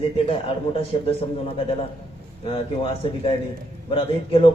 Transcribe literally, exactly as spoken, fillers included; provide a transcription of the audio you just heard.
ते काय आडमोठा शब्द समजू नका त्याला, अं, किंवा असं बी काय नाही. बरं, आता इतके लोक.